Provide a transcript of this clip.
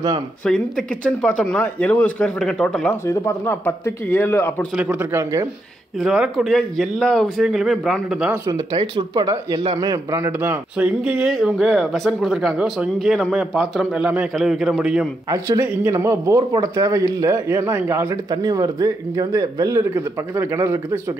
தான். ஸோ இந்த கிச்சன் பார்த்தோம்னா 70 ஸ்கொயர் ஃபீட்டுங்க டோட்டலாக. ஸோ இது பார்த்தோம்னா 10க்கு 7 அப்படின்னு சொல்லி கொடுத்துருக்காங்க. இதில் வரக்கூடிய எல்லா விஷயங்களுமே பிராண்டட் தான். ஸோ இந்த டைட்ஸ் உட்பட எல்லாமே பிராண்டட் தான். ஸோ இங்கேயே இவங்க வெசன் கொடுத்துருக்காங்க. ஸோ இங்கேயே நம்ம பாத்திரம் எல்லாமே கழுவி வைக்கிற முடியும். ஆக்சுவலி இங்கே நம்ம போர் போட தேவையில்லை, ஏன்னா இங்கே ஆல்ரெடி தண்ணி வருது. இங்கே வந்து வெல் இருக்குது, பக்கத்தில் கிணறு இருக்குது. ஸோ